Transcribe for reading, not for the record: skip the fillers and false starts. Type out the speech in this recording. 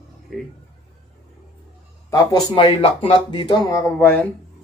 Okay. Tapos may lock nut dito mga kababayan.